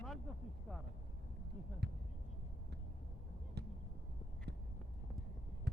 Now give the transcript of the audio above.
Mal dosyć karę.